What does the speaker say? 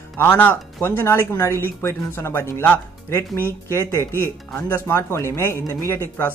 ஆனால் கொஞ்ச நாளைக்கு முன்னாடி லீக் போயிட்டு இருந்துன்னு சொன்ன பார்த்தீங்களா, Redmi K30, அந்த ஸ்மார்ட் ஃபோன்லையுமே இந்த மீடியாடெக்.